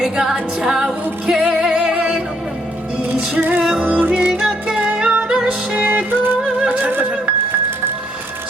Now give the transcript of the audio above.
내가 자욱해. 이제 우리가 깨어날 시간.